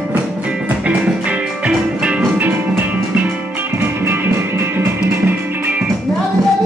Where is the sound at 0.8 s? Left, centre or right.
Right.